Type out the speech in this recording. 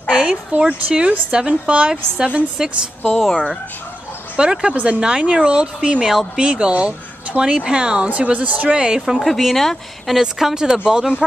A4275764. Buttercup is a 9-year-old female beagle, 20 pounds, who was a stray from Covina and has come to the Baldwin Park.